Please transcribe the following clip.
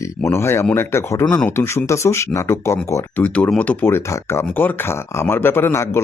মনে হয় এমন একটা ঘটনা নতুন শুনতাছোস। নাটক কম কর, তুই তোর মতো পড়ে থাক, কাম কর, খা, আমার ব্যাপারে নাক।